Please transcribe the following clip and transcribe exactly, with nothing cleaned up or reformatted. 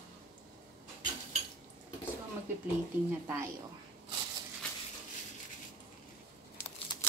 So, magpi-plating na tayo.